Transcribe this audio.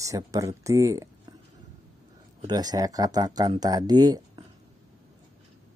Seperti udah saya katakan tadi.